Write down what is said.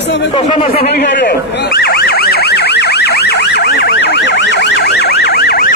Το σώμα στα φεγγάρια.